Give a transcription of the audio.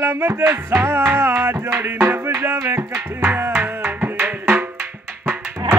دیساں، جوڑی نبھ جاوے کٹھیاں دی۔